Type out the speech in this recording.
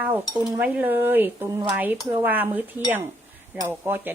ตุนไว้เลย ตุนไว้เพื่อว่ามื้อเที่ยง เราก็จะ